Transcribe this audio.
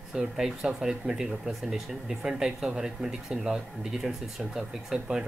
So types of arithmetic representation. Different types of arithmetics in digital systems are fixed point.